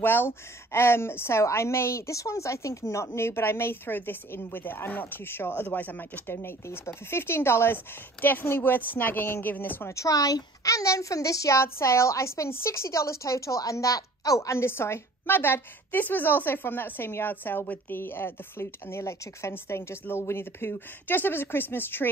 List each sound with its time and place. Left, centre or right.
0.0 s speech: left
1.4 s speech: left
6.2 s speech: left
10.6 s a woman's voice: left
12.4 s a woman's voice: left
14.5 s speech: left